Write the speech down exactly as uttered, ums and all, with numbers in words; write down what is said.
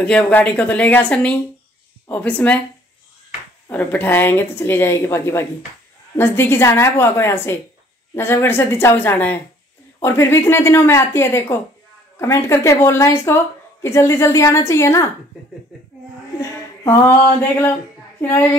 क्योंकि अब गाड़ी को तो ले गया सन्नी ऑफिस में, और अब बिठाएंगे तो चली जाएगी बाकी बाकी। नज़दीक ही जाना है बुआ को, यहाँ से नजफगढ़ से दिचाऊ जाना है। और फिर भी इतने दिनों में आती है। देखो कमेंट करके बोलना है इसको कि जल्दी जल्दी आना चाहिए ना। हाँ देख लो, फिर।